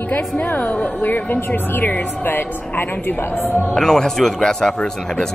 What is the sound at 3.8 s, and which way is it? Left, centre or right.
Speech, centre.